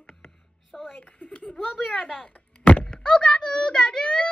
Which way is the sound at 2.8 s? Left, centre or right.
Left.